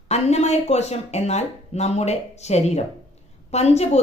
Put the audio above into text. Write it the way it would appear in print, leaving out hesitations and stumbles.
അന്നമയകോശം എന്നാൽ നമ്മുടെ ശരീരം.